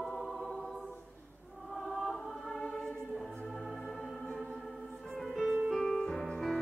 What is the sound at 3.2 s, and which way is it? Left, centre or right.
Music, centre.